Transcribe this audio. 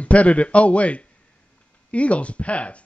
Competitive. Oh, wait. Eagles, Pats.